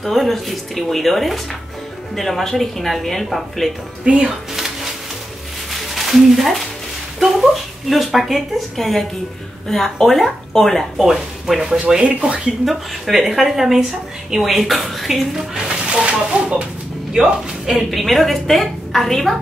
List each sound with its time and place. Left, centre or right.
0.0 s speech: centre
4.0 s speech: right
4.6 s music: centre
5.7 s a sound: centre
7.9 s speech: centre
11.0 s speech: centre
12.0 s speech: right
12.6 s speech: centre
15.5 s music: right
17.9 s speech: centre